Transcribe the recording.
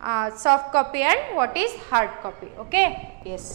soft copy and what is hard copy. Okay, yes.